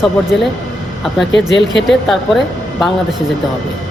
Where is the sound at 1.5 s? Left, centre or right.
Left.